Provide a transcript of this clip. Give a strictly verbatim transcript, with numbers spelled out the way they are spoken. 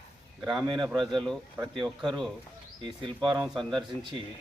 గ్రామీణ ప్రజలు ప్రతి ఒక్కరూ ఈ శిల్పారామం సందర్శించి.